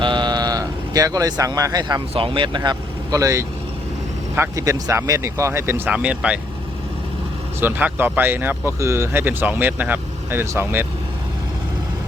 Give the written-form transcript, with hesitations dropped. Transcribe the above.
แกก็เลยสั่งมาให้ทำ2 เมตรนะครับ ก็เลย พักที่เป็น 3 เมตรนี่ก็ให้เป็น 3 เมตรไป ส่วนพักต่อไปนะครับก็คือให้เป็น 2 เมตรนะครับ ให้เป็น 2 เมตร